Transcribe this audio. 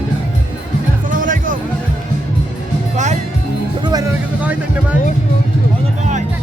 আসসালামু আলাইকুম ভাই, ছোট ভাইয়ের কিছু খাওয়াইতেন না ভাই?